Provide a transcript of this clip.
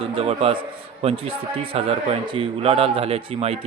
जवळपास 25 ते 30 हजार रुपयांची उलाढाल झाल्याची माहिती.